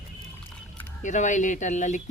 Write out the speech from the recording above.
20 లీటర్ల.